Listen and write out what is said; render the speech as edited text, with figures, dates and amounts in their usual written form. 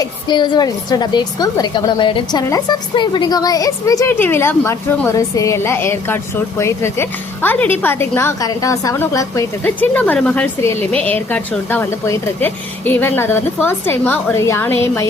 Exclusive and instant அப்டேட்ஸ்க்கும் மறக்காம நம்ம YouTube சேனலை சப்ஸ்கிரைப் பண்ணிக்கோங்க. எஸ், விஜய் டிவியில் மற்றும் ஒரு சீரியலில் ஏற்காடு ஷூட் போயிட்டு இருக்கு. ஆல்ரெடி பார்த்தீங்கன்னா கரண்டாக 7 ஓ கிளாக் போயிட்டு இருக்கு. சின்ன மருமகள் சீரியல்லையுமே ஏற்காடு ஷூட் தான் வந்து போயிட்டு இருக்கு. ஈவன் அது வந்து ஃபர்ஸ்ட் டைமாக ஒரு யானையை மைய